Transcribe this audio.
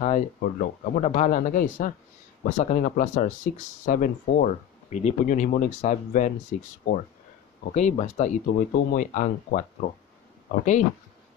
High or low. Kamo na bahala na guys ha. Basta kanina plaster 674. Pwede po nyo himunig 764. Okay, basta itumoy-tumoy ang 4. Okay?